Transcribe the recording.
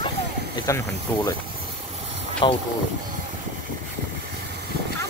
也真的很多人，超多人。